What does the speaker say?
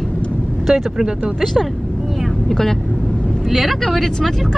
Кто это приготовил? Ты, что ли? Нет. Николя? Лера говорит, смотри, в